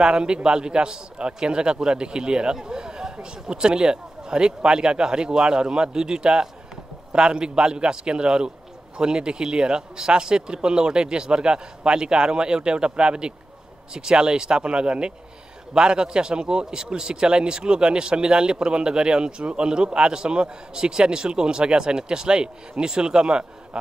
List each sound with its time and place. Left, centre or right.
0.0 s a man's voice: right